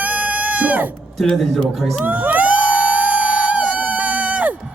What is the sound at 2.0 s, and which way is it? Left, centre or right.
Crowd, right.